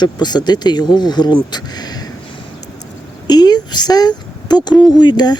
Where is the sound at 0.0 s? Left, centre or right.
Left.